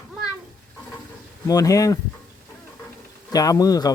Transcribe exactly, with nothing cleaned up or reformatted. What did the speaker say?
มัน โมนแห้ง จะเอามือเขา